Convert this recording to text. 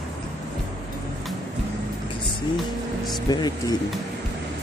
You see, it's very clean.